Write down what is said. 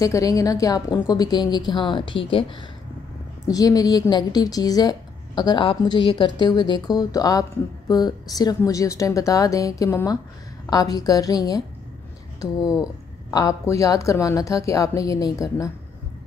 करेंगे ना कि आप उनको भी कहेंगे कि हाँ ठीक है, ये मेरी एक नेगेटिव चीज़ है, अगर आप मुझे ये करते हुए देखो तो आप सिर्फ मुझे उस टाइम बता दें कि मम्मा आप ये कर रही हैं, तो आपको याद करवाना था कि आपने ये नहीं करना।